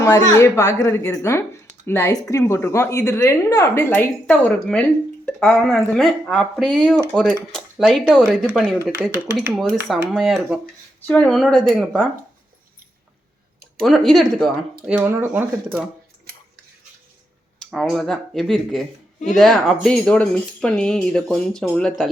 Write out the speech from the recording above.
மாதிரியே பார்க்குறதுக்கு இருக்கும். இந்த ஐஸ்கிரீம் போட்டிருக்கோம். இது ரெண்டும் அப்படியே லைட்டாக ஒரு மெல்ட் ஆனதுமே அப்படியே ஒரு லைட்டாக ஒரு இது பண்ணி விட்டுட்டு இதை குடிக்கும்போது செம்மையாக இருக்கும். சிவானி, உன்னோட இது எங்கப்பா? உன்னோட இது எடுத்துகிட்டு வா. ஏ, உன்னோட உனக்கு எடுத்துகிட்டு வா. அவ்வளோதான். எப்படி இருக்குது? இதை அப்படியே இதோட மிக்ஸ் பண்ணி இதை கொஞ்சம் உள்ளே தள்ளி.